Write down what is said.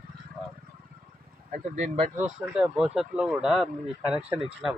అంటే దీన్ని బట్టి చూస్తుంటే భవిష్యత్తులో కూడా మీ కనెక్షన్ ఇచ్చినా.